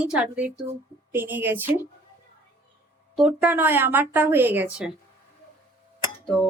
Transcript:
চাটুতে একটু টেনে গেছে, তোরটা নয় আমারটা হয়ে গেছে। তো।